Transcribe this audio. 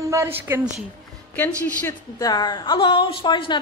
Waar is Kenji? Kenji zit daar. Hallo, zwaai eens naar.